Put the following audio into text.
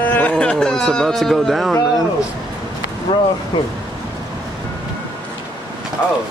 Oh, it's about to go down, man. Bro. Oh.